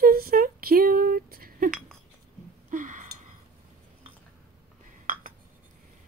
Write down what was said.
This is so cute.